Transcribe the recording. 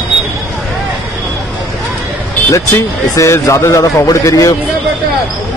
Let's see, इसे ज़्यादा से ज़्यादा फॉरवर्ड करिए।